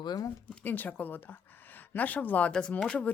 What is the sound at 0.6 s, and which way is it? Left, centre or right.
Speech, left.